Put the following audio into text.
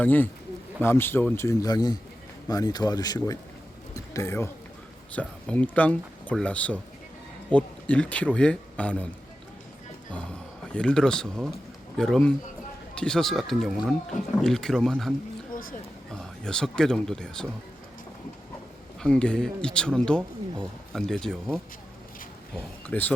마음씨 좋은 주인장이 많이 도와주시고 있대요. 자, 몽땅 골라서 옷 1kg에 10,000원. 예를 들어서 여름 티셔츠 같은 경우는 1kg만 한 6개 정도 돼서 한 개에 2,000원도 안 되지요. 그래서.